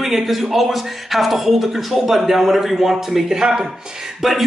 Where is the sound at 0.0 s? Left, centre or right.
Centre.